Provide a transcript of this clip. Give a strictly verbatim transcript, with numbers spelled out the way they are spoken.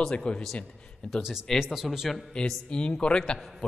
De coeficiente. Entonces, esta solución es incorrecta.